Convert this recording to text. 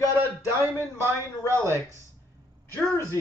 Got a Diamond Mine Relics jersey.